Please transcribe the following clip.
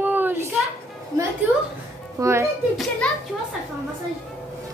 Les gars, Mathéo, Ouais. Mets tes pieds là, tu vois, ça fait un massage.